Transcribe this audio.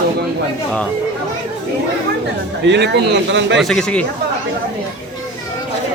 Ah. Uniform lang tanan bay. Oh, sige, sige.